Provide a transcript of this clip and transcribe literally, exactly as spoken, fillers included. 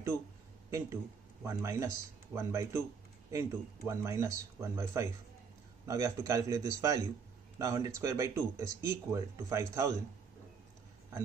two into one minus one by two into one minus one by five. Now we have to calculate this value. Now one hundred square by two is equal to five thousand and